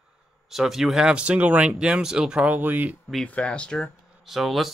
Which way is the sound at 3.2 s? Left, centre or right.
Centre.